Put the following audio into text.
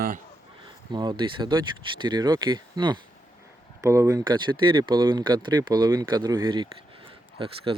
Молодий садочок, 4 роки. Ну, половинка 4, половинка 3, половинка другий рік. Так сказати.